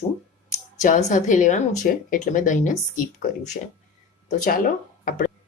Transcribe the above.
ચા સાથે લેવાનું છે એટલે મેં દહીંને સ્કીપ કર્યું છે. તો ચાલો આપણે.